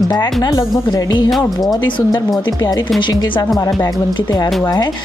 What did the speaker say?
Bag ना लगभग ready है और बहुत ही सुंदर, बहुत ही प्यारी फिनिशिंग के साथ हमारा बैग बनके तैयार हुआ है।